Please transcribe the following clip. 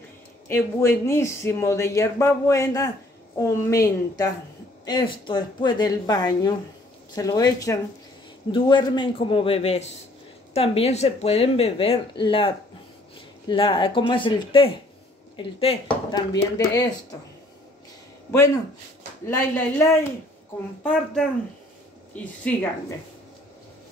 Es buenísimo, de hierbabuena o menta. Esto después del baño se lo echan, duermen como bebés. También se pueden beber ¿cómo es el té? El té también de esto. Bueno, like, like, like, compartan y síganme.